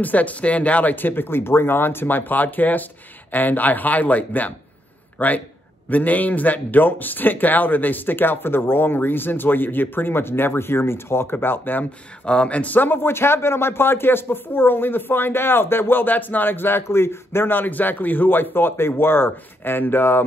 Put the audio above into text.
That stand out, I typically bring on to my podcast and I highlight them, right? The names that don't stick out or they stick out for the wrong reasons, well, you pretty much never hear me talk about them. And some of which have been on my podcast before, only to find out that, well, they're not exactly who I thought they were. And